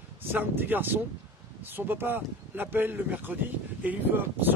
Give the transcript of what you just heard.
C'est un petit garçon, son papa l'appelle le mercredi et il veut absolument.